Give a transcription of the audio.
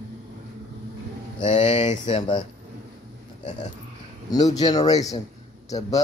Hey, Simba. New generation to